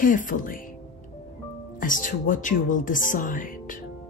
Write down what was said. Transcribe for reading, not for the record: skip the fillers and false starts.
Carefully as to what you will decide.